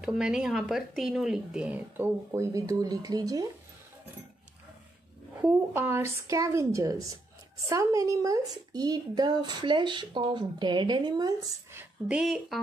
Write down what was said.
तो मैंने यहाँ पर तीनों लिख दिए हैं, तो कोई भी दो लिख लीजिए। Who are scavengers? Some animals eat the flesh of dead animals. They